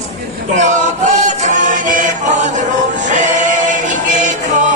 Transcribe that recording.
То кохання подруженьки.